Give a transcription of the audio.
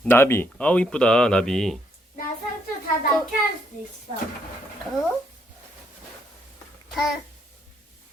나비. 아우, 이쁘다, 나비. 나 상추 다 낫게 할 수 있어. 어? 다.